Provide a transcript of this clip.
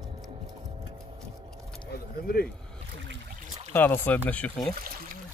هذا حمري. هذا صيدنا شوفوه.